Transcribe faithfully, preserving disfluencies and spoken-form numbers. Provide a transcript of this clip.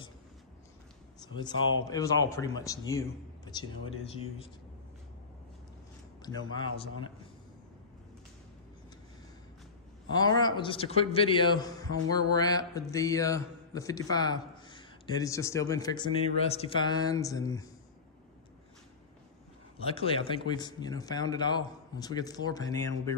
So it's all, it was all pretty much new, but you know, it is used. No miles on it. All right, well, just a quick video on where we're at with the, uh, the fifty-five. Daddy's just still been fixing any rusty finds, and luckily I think we've, you know, found it all. Once we get the floor pan in, we'll be